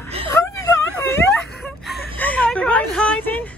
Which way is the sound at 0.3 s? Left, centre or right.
Centre.